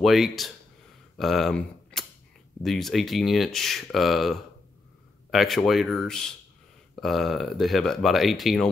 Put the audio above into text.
Weight, these 18-inch actuators, they have about an 18